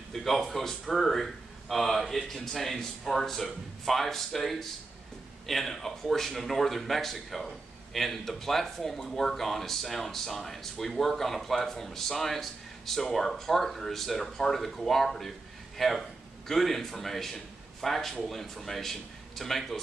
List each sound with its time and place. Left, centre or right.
0.1 s speech: centre